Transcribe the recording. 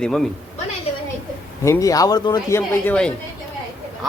Mummy. બનાવી લેવાય હાઈથે. હેમજી, આવડતું નથી એમ કહી દેવાય. બનાવી લેવાય હાઈથે.